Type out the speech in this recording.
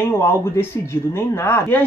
Tenho algo decidido nem nada. E a